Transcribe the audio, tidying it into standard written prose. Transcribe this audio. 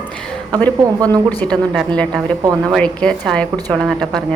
അവർ പോകുമ്പോൾ ഒന്നും കുടിച്ചിട്ടൊന്നും ഉണ്ടായിരുന്നില്ല കേട്ടോ. അവർ പോകുന്ന വഴിക്ക് ചായ കുടിച്ചോളാം എന്നിട്ടാണ് പറഞ്ഞത്.